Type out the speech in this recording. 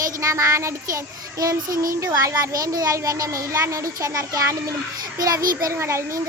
ஏகினா மானடிச்சேன் இளமிசை நீண்டு வாழ்வார் வேண்டுதல் வேண்டமே இல்லா நடி சேர்ந்தார்க்கே ஆண்டுமினும் பிறவி பெருங்கடல் நீந்து.